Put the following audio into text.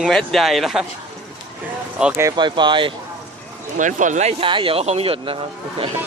เม็ดใหญ่นะ โอเค ปล่อยๆ เหมือนฝนไล่ช้างเดี๋ยวก็คงหยุดนะครับ